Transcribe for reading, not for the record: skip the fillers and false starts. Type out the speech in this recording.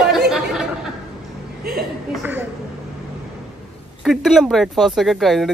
കിട്ടില്ല ബ്രേക്ക്ഫാസ്റ്റ് ഒക്കെ കഴിഞ്ഞിട്ട്.